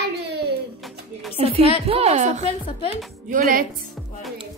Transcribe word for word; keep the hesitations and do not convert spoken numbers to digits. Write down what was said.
Le petit bébé. Elle fait peur. Comment ça s'appelle? S'appelle Violette. Voilà.